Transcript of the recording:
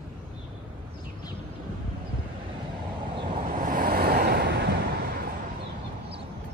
(no speech)